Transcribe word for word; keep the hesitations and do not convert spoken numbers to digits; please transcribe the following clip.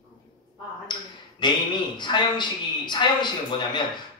아, 아니에요. name이 사형식이 사형식은 뭐냐면.